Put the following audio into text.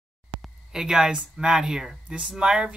Hey guys, Matt here. This is my review.